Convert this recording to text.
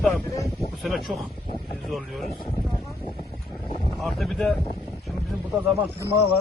Da bu sene çok zorluyoruz. Artı bir de şimdi bizim burada zaman tırmağı var.